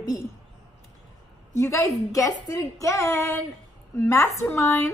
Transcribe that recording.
Be? You guys guessed it again. Mastermind.